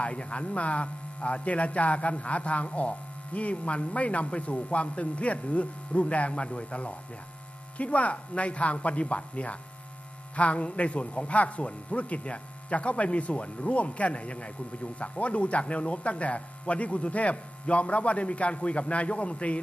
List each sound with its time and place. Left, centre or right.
0.0 s speech: left